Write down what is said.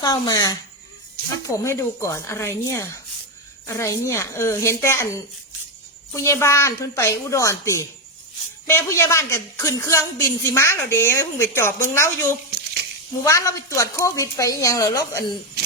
เข้ามา มัดผมให้ดูก่อนอะไรเนี่ย อะไรเนี่ย เออ เห็นแต่อัน ผู้ใหญ่บ้านเพิ่นไปอุดรติ แม่ผู้ใหญ่บ้านก็ขึ้นเครื่องบินสิมาแล้วเด้เพิ่งไปจอบเบิ่งเล่าอยู่ หมู่บ้านเราไปตรวจโควิดไปอหย่างแล้วเราอัน